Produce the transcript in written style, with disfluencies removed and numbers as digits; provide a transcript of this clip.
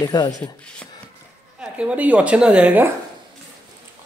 লেখা আছে। একেবারেই অচেনা জায়গা।